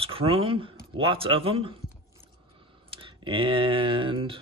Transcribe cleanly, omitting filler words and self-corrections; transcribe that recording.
Chrome, lots of them. And